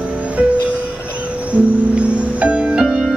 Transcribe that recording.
(no speech)